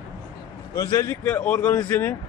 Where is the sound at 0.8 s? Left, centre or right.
Centre.